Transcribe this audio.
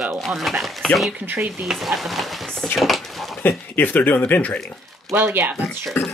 On the back. So you can trade these at the parks. Sure. If they're doing the pin trading. Well, yeah, that's true.